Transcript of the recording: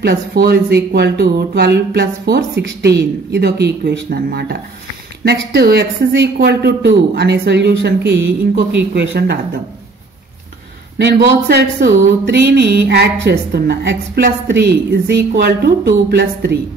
Plus 4 is equal to 12 plus 4 16. ఇది ఒక equation అనమాట. Next x is equal to 2 అనే సొల్యూషన్కి ఇంకొక ఈక్వేషన్ రాద్దాం. నేను బోత్ సైడ్స్ 3ని యాడ్ చేస్తున్నా. X plus 3 is equal to 2 plus 3.